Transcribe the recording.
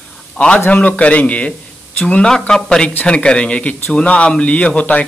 आज हम लोग करेंगे चूना का परीक्षण करेंगे कि चूना अम्लीय होता है।